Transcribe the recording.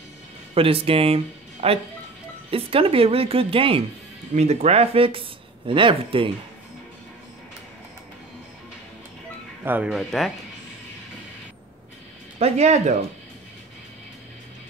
For this game. It's gonna be a really good game. I mean, the graphics and everything. I'll be right back. But yeah, though.